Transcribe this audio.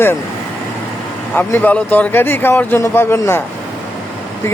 আপনি ভালো তরকারি খাওয়ার জন্য পাবেন না। ঠিক।